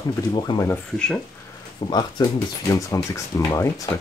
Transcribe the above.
Über die Woche meiner Fische vom 18. bis 24. Mai.